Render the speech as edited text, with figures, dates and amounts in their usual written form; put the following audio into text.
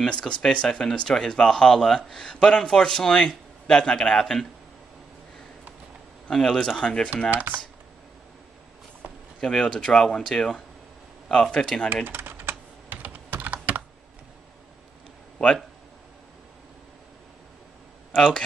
Mystical Space Typhoon and destroy his Valhalla. But unfortunately, that's not going to happen. I'm going to lose 100 from that. Gonna be able to draw one too. Oh, 1500. What? Okay.